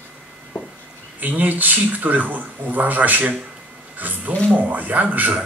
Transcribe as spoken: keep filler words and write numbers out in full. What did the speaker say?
I nie ci, których uważa się z dumą, a jakże.